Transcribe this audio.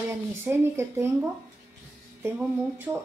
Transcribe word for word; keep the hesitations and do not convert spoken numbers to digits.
Ni sé ni qué tengo. Tengo mucho.